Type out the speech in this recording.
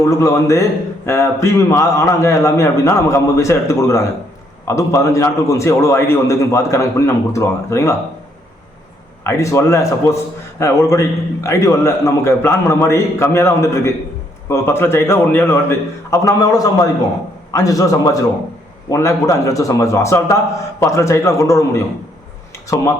உள்ளுக்குள்ளே வந்து ப்ரீமியம் ஆனாங்க எல்லாமே அப்படின்னா நமக்கு 50 பைசா எடுத்து கொடுக்குறாங்க. அதுவும் 15 நாட்களுக்கு கொஞ்சம் எவ்வளோ ஐடி வந்திருக்குன்னு பார்த்து கணக்கு பண்ணி நமக்கு கொடுத்துருவாங்க. சரிங்களா? ஐடிஸ் வரல, சப்போஸ் 1 கோடி ஐடி வரல, நமக்கு பிளான் பண்ண மாதிரி கம்மியாக தான் வந்துட்டு இருக்கு. ஒரு 10 லட்சம் ஐடி தான் 1 இயரில் வருது. அப்போ நம்ம எவ்வளோ சம்பாதிப்போம்? 5 லட்சம் சம்பாதிச்சிருவோம். 1 லேக் போட்டு 5 லட்சம் சம்பாதிச்சிருவோம். அசால்ட்டாக 10 லட்சம் ஐடிலாம் கொண்டு வர முடியும். ஸோ.